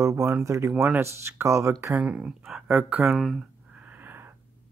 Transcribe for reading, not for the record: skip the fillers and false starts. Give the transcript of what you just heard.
131. It's called a.